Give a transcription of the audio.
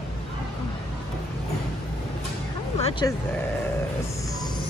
How much is this?